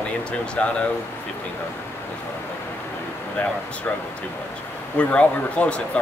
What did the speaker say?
Intune's dyno, 1500 is what I'm thinking we can do without struggling too much. We were close at